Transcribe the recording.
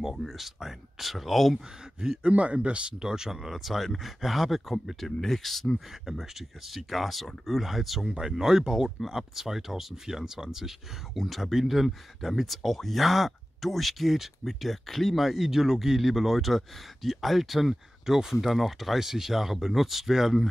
Morgen ist ein Traum, wie immer im besten Deutschland aller Zeiten. Herr Habeck kommt mit dem nächsten. Er möchte jetzt die Gas- und Ölheizung bei Neubauten ab 2024 unterbinden, damit es auch ja durchgeht mit der Klimaideologie, liebe Leute. Die alten dürfen dann noch 30 Jahre benutzt werden.